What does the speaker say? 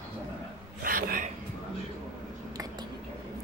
Rubber. Good thing.